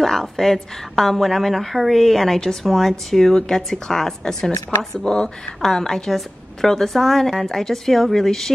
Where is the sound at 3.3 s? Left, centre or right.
Centre.